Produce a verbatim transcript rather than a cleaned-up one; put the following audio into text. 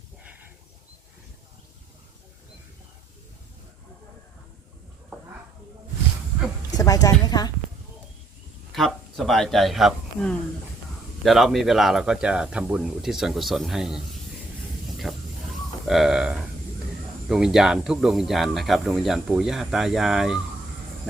สบายใจไหมคะ ครับสบายใจครับ อืม เดี๋ยวเรามีเวลาเราก็จะทำบุญอุทิศส่วนกุศลให้ครับเอ่อดวงวิญญาณทุกดวงวิญญาณนะครับดวงวิญญาณปู่ย่าตายาย